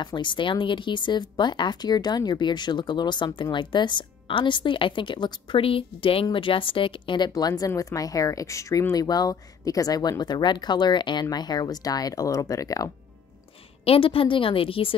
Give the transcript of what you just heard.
Definitely stay on the adhesive, but after you're done, your beard should look a little something like this. Honestly, I think it looks pretty dang majestic, and it blends in with my hair extremely well because I went with a red color and my hair was dyed a little bit ago. And depending on the adhesive